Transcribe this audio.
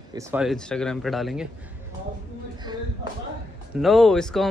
इस वाले इंस्टाग्राम पे डालेंगे। नो, इसको।